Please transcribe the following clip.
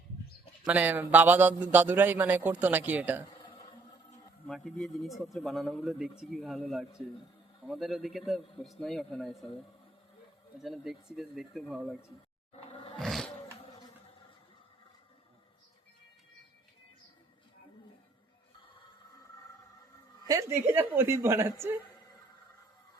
মানে বাবা দাদুরাই মানে করতো নাকি এটা? মাটি দিয়ে জিনিসপত্র বানানোগুলো দেখছি কি ভালো লাগছে। আমাদের ওদিকে তো প্রশ্নই ওঠে না এসবে, ওই জন্য দেখছি বেশ দেখতেও ভালো লাগছে। দেখে যা প্রদীপ বানাচ্ছে।